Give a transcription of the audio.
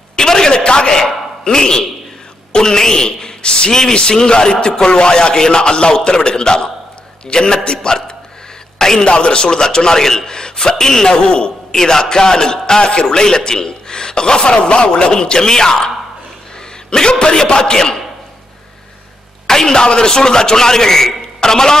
இவர்களுக்காக நீ உன்னை சீவி சிங்காரித்துக் கொள்வாயாக என அல்லாஹ் உத்தரவிடுகின்றான் ஜன்னத்தை பார்த்து. ஐந்தாவது ரசூலுல்லாஹ் சொன்னார்கள், ஃபஇன்னஹு இதா கான ஆகிரு லைலத்தின் கஃபரல்லாஹு லஹும் ஜமீஆ. மிகப்பெரிய பாக்கியம். ஐந்தாவது ரசூலுல்லாஹ் சொன்னார்கள், ரமலான்.